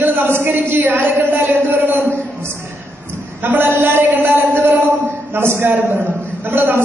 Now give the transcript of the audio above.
നിങ്ങൾ നമസ്കരിക്കുക. ആരെ കണ്ടാലും എന്ത് വരണം? നമസ്കാരം. നമ്മളെല്ലാരെയും കണ്ടാൽ എന്ത് വരണം? നമസ്കാരം വരണം. നമ്മൾ.